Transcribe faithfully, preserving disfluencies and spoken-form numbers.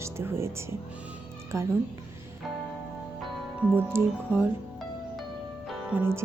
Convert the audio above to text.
আসতে হয়েছে, কারণ বদলির ঘর অনেক।